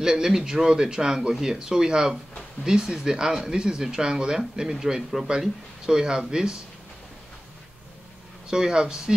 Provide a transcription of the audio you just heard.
Let me draw the triangle here. So we have, this is the triangle there. Let me draw it properly. So we have this. So we have C.